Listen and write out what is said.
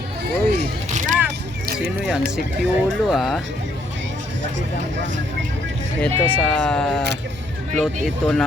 Uy, sino yan? Si Piolo ah. Ito sa float ito.